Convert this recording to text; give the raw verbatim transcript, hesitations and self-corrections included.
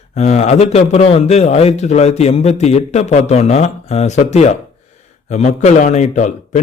அதுக்கப்புறம் வந்து ஆயிரத்தி தொள்ளாயிரத்தி எண்பத்தி எட்டை பார்த்தோன்னா அஹ், சத்யா, மக்கள் ஆணையிட்டால். பெண்.